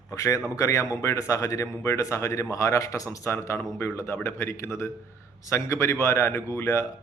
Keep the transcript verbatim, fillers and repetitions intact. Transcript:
പക്ഷേ നമുക്കറിയാം മുംബൈയുടെ സാഹചര്യം. മുംബൈയുടെ സാഹചര്യം മഹാരാഷ്ട്ര സംസ്ഥാനത്താണ് മുംബൈ ഉള്ളത്. അവിടെ ഭരിക്കുന്നത് സംഘപരിവാര അനുകൂല.